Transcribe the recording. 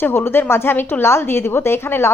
হলুদের মাঝে আমি একটু লাল দিয়ে দিব। তো এখানে লাল।